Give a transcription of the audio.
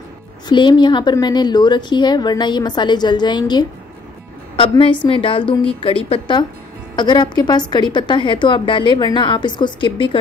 Flame यहाँ पर मैंने लो रखी है, वरना ये मसाले जल जाएंगे। अब मैं इसमें डाल दूंगी कड़ी पत्ता। अगर आपके पास कड़ी पत्ता है तो आप डालें, वरना आप इसको स्किप भी कर